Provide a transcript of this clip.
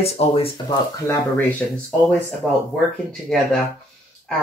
It's always about collaboration. It's always about working together.